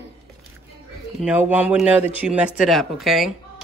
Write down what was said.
No one would know that you messed it up, okay?